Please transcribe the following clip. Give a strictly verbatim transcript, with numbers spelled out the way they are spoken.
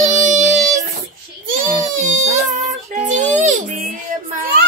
Happy birthday, dear.